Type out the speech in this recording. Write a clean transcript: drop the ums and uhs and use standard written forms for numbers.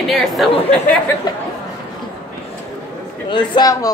There somewhere. What's up,